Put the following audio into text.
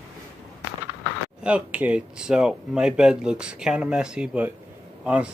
Okay, so my bed looks kind of messy, but honestly,